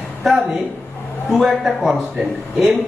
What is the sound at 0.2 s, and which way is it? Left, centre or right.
A man's voice, centre.